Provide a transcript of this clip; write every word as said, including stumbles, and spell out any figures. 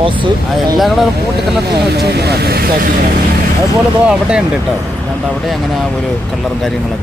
ആ എല്ലാ കളറും കൂട്ടി കളർ വെച്ചിരിക്കുന്നുണ്ട്. അതുപോലെ ദോ അവിടെ ഉണ്ട് കേട്ടോ. അതുകൊണ്ട് അവിടെ അങ്ങനെ ആ ഒരു കളറും കാര്യങ്ങളൊക്കെ.